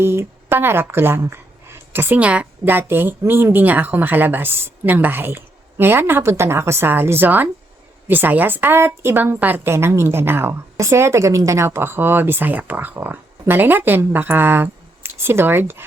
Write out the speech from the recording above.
Pangarap ko lang. Kasi nga, dati, ni hindi nga ako makalabas ng bahay. Ngayon, nakapunta na ako sa Luzon, Visayas, at ibang parte ng Mindanao. Kasi taga Mindanao po ako, Bisaya po ako. Malay natin, baka si Lord.